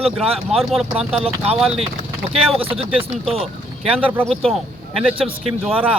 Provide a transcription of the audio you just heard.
మారుమూల ప్రాంతాల్లో కావాలని ఒకే ఒక సదుద్దేశంతో కేంద్ర ప్రభుత్వం NHM scheme ద్వారా.